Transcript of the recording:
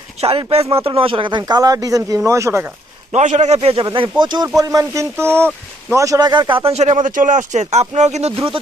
শাড়ির প্রাইস মাত্র 900 টাকা। দেখেন কালার ডিজাইন কি, 900 টাকা, 900 টাকা পেয়ে যাবেন। দেখেন প্রচুর পরিমাণ কিন্তু 900 টাকার কাতান শাড়ি আমাদের চলে আসছে। আপনারাও কিন্তু দ্রুত।